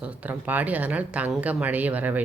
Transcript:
ஸ்தோத்திரம் பாடி அதனால் தங்க மழையை வர.